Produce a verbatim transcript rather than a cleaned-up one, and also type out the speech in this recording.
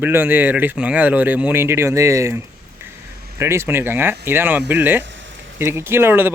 Bill வந்து reduce பண்ணுவாங்க. அதில் ஒரு மூணு என்டிடி வந்து ரெடியூஸ் பண்ணியிருக்காங்க. இதான் நம்ம பில்லு. இதுக்கு கீழே உள்ளது.